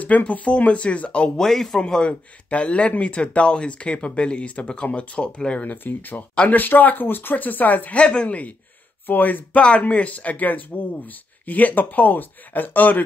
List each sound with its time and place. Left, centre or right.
0.0 s speech: left
1.4 s speech: centre
1.8 s speech: centre
5.6 s speech: left
8.0 s speech: left
9.6 s speech: left